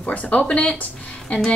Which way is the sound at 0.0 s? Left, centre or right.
Left.